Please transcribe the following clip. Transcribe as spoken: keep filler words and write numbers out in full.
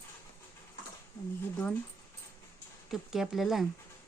आणि हे दोन टिपके आपल्याला.